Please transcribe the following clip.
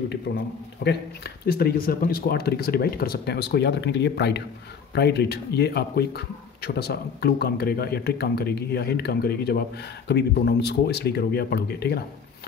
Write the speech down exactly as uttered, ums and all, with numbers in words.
Pronoun. Okay, इस तरीके से अपन इसको आठ तरीके से डिवाइड कर सकते हैं। उसको याद रखने के लिए pride, pride writ, ये आपको एक छोटा सा क्लू काम करेगा या ट्रिक काम करेगी या हिंट काम करेगी जब आप कभी भी प्रोनाउंस को स्टडी करोगे या पढ़ोगे, ठीक है ना।